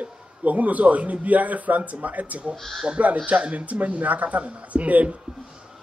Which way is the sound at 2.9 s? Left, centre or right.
Right.